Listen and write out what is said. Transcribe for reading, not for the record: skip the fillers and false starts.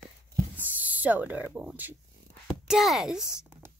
It's so adorable when she does.